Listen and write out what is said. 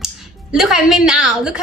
Look at me now. Look.